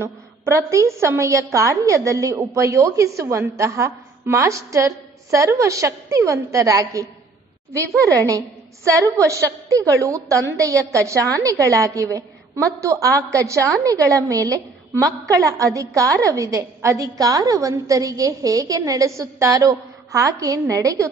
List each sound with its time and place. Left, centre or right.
0.0 s a woman's voice: right